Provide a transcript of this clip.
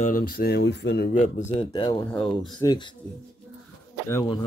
Know what I'm saying? We finna represent that one whole 60. That one.